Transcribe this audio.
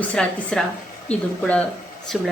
दुसरा, तिसरा, इथून पुढं शिमला.